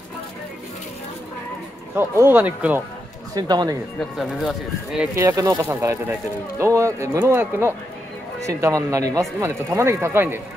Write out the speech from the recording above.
オーガニックの新玉ねぎですね。こちら珍しいですね。契約農家さんからいただいている無農薬の新玉になります。今ね、ちょっと玉ねぎ高いんで。